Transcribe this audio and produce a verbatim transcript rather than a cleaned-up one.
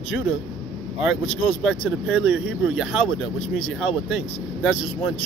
Judah, all right, which goes back to the Paleo Hebrew Yahawada, which means Yahweh thinks. That's just one.